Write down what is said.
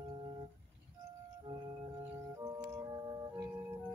(no speech)